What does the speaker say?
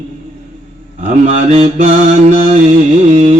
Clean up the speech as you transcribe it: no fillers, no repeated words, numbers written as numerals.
আমারে বানাই।